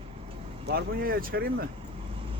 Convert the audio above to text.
Barbunya'ya çıkarayım mı?